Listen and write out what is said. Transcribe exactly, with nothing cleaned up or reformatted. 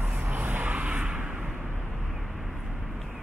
(no speech)